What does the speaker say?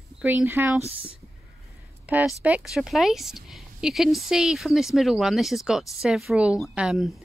Greenhouse perspex replaced. You can see from this middle one, this has got several